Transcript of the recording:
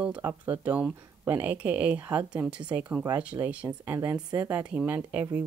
Up the dome when AKA hugged him to say congratulations and then said that he meant every